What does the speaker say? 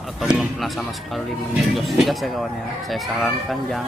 Atau belum pernah sama sekali menyoblos gas ya kawan ya, saya sarankan jangan.